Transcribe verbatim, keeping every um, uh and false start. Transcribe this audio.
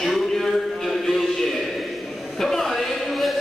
Junior Division. Come on, Andrew, let's